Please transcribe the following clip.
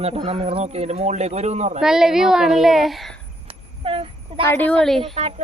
എന്നിട്ട് നമ്മൾ നോക്കി ഇതിന്റെ മുകളിലേക്ക് വരുമെന്ന് പറഞ്ഞാൽ നല്ല വ്യൂ ആണല്ലേ, അടിപൊളി.